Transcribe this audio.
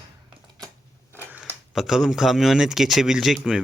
Bakalım kamyonet geçebilecek mi?